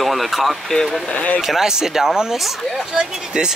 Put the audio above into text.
Go in the cockpit, what the heck? Can I sit down on this? Yeah. This